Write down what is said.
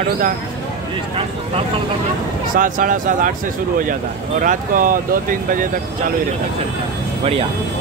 होता है 7, 7:30, 8 से शुरू हो जाता है और रात को 2-3 बजे तक चालू ही रहता है। बढ़िया।